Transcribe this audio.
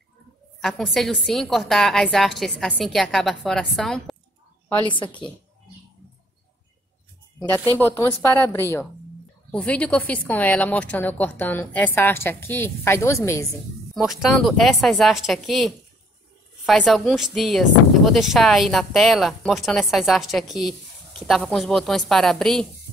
Aconselho sim cortar as hastes assim que acaba a floração. Olha isso aqui. Ainda tem botões para abrir, ó. O vídeo que eu fiz com ela mostrando eu cortando essa haste aqui faz 2 meses. Mostrando essas hastes aqui faz alguns dias. Eu vou deixar aí na tela mostrando essas hastes aqui que tava com os botões para abrir.